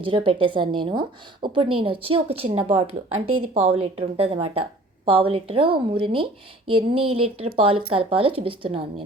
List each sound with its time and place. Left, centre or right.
0.0 s a woman's voice: right
3.2 s speech: right
3.5 s a woman's voice: right